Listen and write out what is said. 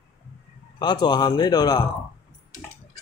较大汉彼落啦。